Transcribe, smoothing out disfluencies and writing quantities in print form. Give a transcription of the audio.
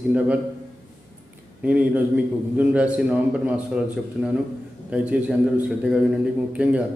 సికింద్రాబాద్. నేను ఈరోజు మీకు మిథున రాశి నవంబర్ మాసాలు చెప్తున్నాను. దయచేసి అందరూ శ్రద్ధగా వినండి. ముఖ్యంగా